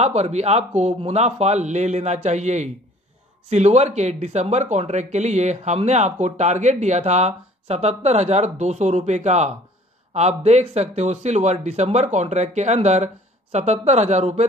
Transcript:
पर भी आपको मुनाफा ले लेना चाहिए। सिल्वर के दिसंबर कॉन्ट्रैक्ट के लिए हमने आपको टारगेट दिया था 77,200 रुपये का। आप देख सकते हो सिल्वर दिसंबर कॉन्ट्रैक्ट के अंदर 77,000 रुपये।